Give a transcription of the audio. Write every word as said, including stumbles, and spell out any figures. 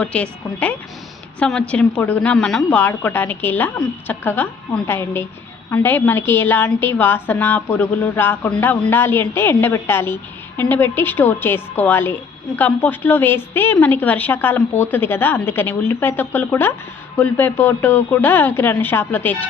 చేసుకుంటే సంవత్సరం పొడుగునా మనం వాడుకోవటానికి ఇలా చక్కగా ఉంటాయండి. అంటే మనకి ఎలాంటి వాసన పురుగులు రాకుండా ఉండాలి అంటే ఎండబెట్టాలి, ఎండబెట్టి స్టోర్ చేసుకోవాలి. కంపోస్ట్లో వేస్తే మనకి వర్షాకాలం పోతుంది కదా, అందుకని ఉల్లిపాయ తొక్కలు కూడా, ఉల్లిపాయ పోటు కూడా కిరాణా షాప్లో తెచ్చు.